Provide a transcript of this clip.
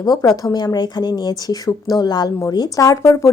প্রথমে আমরা এখানে নিয়েছি শুকনো লাল মরিচ, তারপর।